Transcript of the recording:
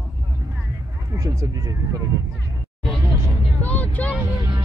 Usiądź sobie bliżej, Wiktorek, jak chcesz.